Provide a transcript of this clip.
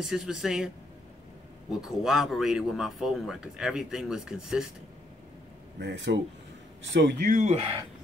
Were saying were corroborated with my phone records. Everything was consistent. Man, so you.